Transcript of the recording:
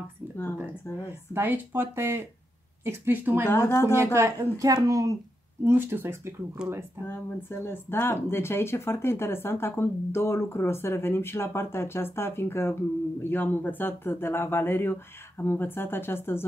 Maxim de putere. Dar aici poate explici tu mai mult cum e, că chiar nu știu să explic lucrurile astea. Am înțeles. Da, deci aici e foarte interesant. Acum două lucruri, o să revenim și la partea aceasta, fiindcă eu am învățat de la Valeriu, am învățat această zonă.